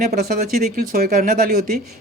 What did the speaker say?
प्रसादाची देखील सोय करण्यात आली होती.